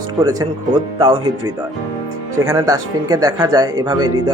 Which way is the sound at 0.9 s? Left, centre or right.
Centre.